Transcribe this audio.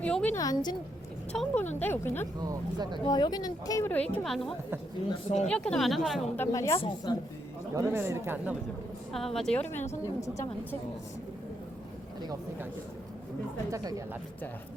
여기는 앉은 처음 보는데 여기는? 어, 피자 가게. 와, 여기는 테이블이 왜 이렇게 많어? 이렇게나 많은 사람이 온단 말이야? 여름에는 이렇게 안 나오죠. 아, 맞아. 여름에는 손님 진짜 많지. 자리가 없으니까 앉겠지. 피자 가게야, 라피자야.